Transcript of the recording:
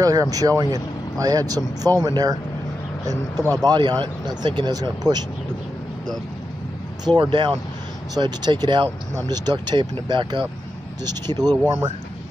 Here I'm showing it. I had some foam in there and put my body on it, and I'm thinking it was going to push the floor down, so I had to take it out. I'm just duct taping it back up just to keep it a little warmer.